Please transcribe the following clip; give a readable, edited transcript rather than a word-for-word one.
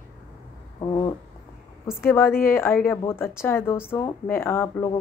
और उसके बाद ये आइडिया बहुत अच्छा है दोस्तों, मैं आप लोगों।